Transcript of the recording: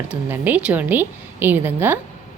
పడుతుందండి. చూడండి, ఈ విధంగా.